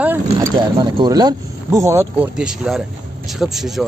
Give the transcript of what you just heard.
Akalar, mana ko'ringlar, bu holat o'rta eshiklari chiqib tushish joyi.